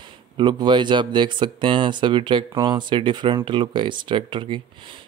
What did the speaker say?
Look wise आप देख सकते हैं सभी ट्रैक्टरों से डिफरेंट लुक है इस ट्रैक्टर की।